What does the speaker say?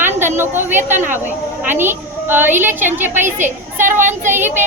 मानधन नको, वेतन हवंय आणि इलेक्शनचे पैसे सर्वांचंही.